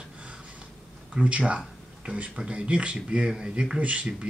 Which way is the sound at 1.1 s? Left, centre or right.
Right.